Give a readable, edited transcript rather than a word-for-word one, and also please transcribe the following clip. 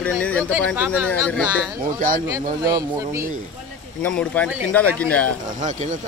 ఇప్పుడు ఎంత పాయింట్ ఉందని? 3 పాయింట్లు, 3 ఉంది. ఇంకా 3 పాయింట్లు కింద తగ్గిందా? కింద.